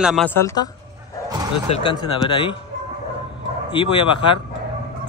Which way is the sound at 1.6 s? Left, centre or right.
Left.